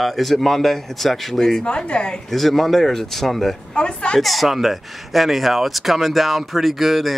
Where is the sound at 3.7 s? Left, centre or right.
Centre.